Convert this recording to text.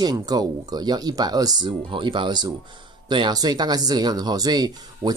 限购5个，要125哈，125。对啊，所以大概是这个样子哈。所以我。